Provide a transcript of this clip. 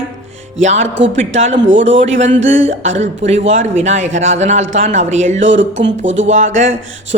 யார் கூப்பிட்டாலும் ஓடோடி வந்து அருள் புரிவார் விநாயகர். அதனால் தான் அவர் எல்லோருக்கும் பொதுவாக.